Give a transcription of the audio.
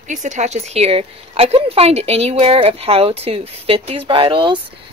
Piece attaches here. I couldn't find anywhere of how to fit these bridles.